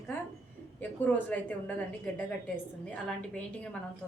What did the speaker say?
ఇంకా ఎక్కువ రోజులు అయితే ఉండదండి, గడ్డ కట్టేస్తుంది. అలాంటి పెయింటింగ్ మనం.